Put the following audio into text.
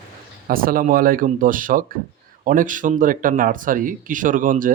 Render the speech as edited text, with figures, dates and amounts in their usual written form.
আসসালামু আলাইকুম দর্শক, অনেক সুন্দর একটা নার্সারি কিশোরগঞ্জে।